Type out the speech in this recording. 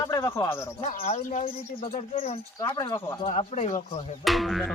આપણે વખો આવે રો. ના, આવીને આવી રીતે બગાડ કર્યો ને તો આપણે વખો આવે. તો આપણે વખો છે, બરાબર.